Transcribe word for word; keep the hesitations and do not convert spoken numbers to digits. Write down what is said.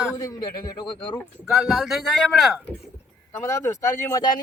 બેઠો બેઠો કોઈ કરું. ગાલ લાલ થઈ જાય હમણાં. તમે તારા દોસ્તાર જેવી મજા નહીં.